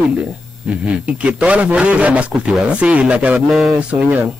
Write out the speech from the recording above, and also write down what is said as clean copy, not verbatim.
Chile. Y que todas las bodegas... ¿Es la más cultivada? Sí, la Cabernet Sauvignon.